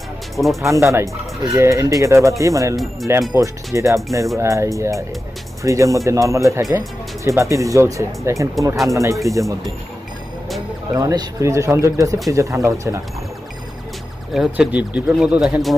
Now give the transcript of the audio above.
কোনো ঠান্ডা নাই। এই যে ইন্ডিকেটর বাতি মানে ল্যাম্প পোস্ট যেটা আপনার ফ্রিজের মধ্যে নর্মালে থাকে, সে বাতি জ্বলছে, দেখেন কোনো ঠান্ডা নাই ফ্রিজের মধ্যে। তার মানে ফ্রিজে সংযোগ দিয়েছে, ফ্রিজে ঠান্ডা হচ্ছে না। এ হচ্ছে ডিপ, ডিপের মধ্যে দেখেন কোনো